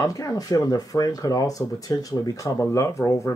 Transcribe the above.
I'm kind of feeling the friend could also potentially become a lover over